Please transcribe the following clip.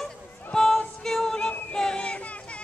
Bas, fiol och flöjt.